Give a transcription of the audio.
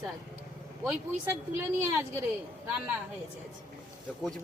ওই পুঁই শাক তুলে নিয়ে আজকে রে রান্না হয়েছে আজ। কচি।